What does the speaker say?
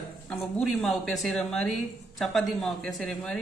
நம்ம பூரி மாவு பிசைகிற மாதிரி, சப்பாத்தி மாவு பிசைகிற மாதிரி.